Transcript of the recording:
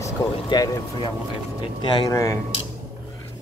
Este aire enfría, este aire.